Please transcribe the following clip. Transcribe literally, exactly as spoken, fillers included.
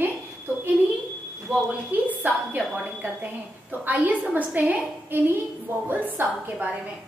तो इन्हीं वॉवल की साउंड के अकॉर्डिंग करते हैं। तो आइए समझते हैं इन्हीं वॉवल साउंड के बारे में।